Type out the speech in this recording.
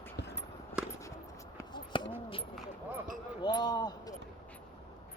와.